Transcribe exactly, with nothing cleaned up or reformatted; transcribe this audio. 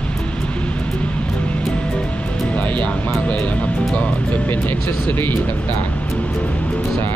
หลายอย่างมากเลยนะครับ ก็จะเป็น accessory ต่างๆสาย